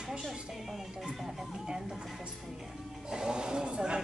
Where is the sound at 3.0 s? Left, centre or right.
Centre.